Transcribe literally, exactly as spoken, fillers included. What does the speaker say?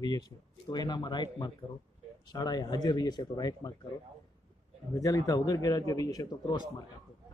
રહીએ છે તો એનામાં રાઇટ માર્ક કરો, શાળાએ હાજર રહીએ છે તો રાઇટ માર્ક કરો, રજા લીધા વગર ગેરહાજર રહીએ છે તો ક્રોસ માર્ક આપો.